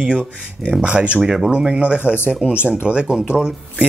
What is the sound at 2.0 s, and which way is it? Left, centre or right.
Speech, left.